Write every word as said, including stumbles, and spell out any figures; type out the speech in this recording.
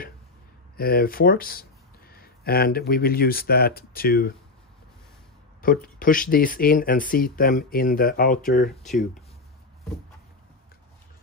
uh, forks, and we will use that to put push these in and seat them in the outer tube.